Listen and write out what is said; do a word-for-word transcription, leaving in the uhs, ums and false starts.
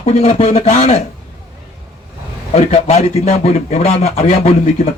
കുഞ്ഞുങ്ങളെ പോയി ഒന്ന് കാണ്. അവർക്ക് വാരി തിന്നാൻ പോലും എവിടാന്ന് അറിയാൻ പോലും നിൽക്കുന്ന.